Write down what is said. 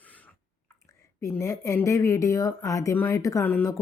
പിന്നെ എന്റെ വീഡിയോ ആദ്യമായിട്ട് കാണുന്ന